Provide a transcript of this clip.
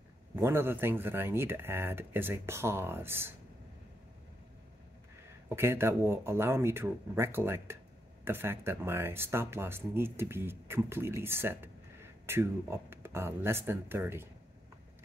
One of the things that I need to add is a pause. Okay, that will allow me to recollect the fact that my stop loss needs to be completely set to less than 30.